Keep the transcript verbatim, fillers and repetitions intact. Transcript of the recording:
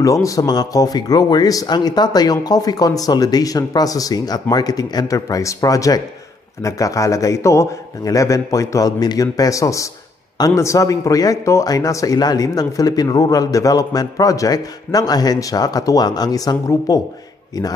Tulong sa mga coffee growers ang itatayong Coffee Consolidation Processing at Marketing Enterprise Project. Nagkakahalaga ito ng eleven point one two million pesos. Ang nasabing proyekto ay nasa ilalim ng Philippine Rural Development Project ng ahensya katuwang ang isang grupo. Ina-